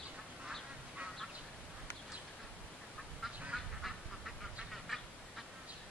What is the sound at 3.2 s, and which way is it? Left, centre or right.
Quack, centre.